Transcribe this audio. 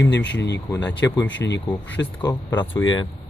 Zimnym silniku, na ciepłym silniku, wszystko pracuje.